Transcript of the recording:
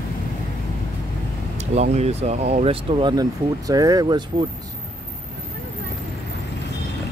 Along is all restaurant and food. Where's food?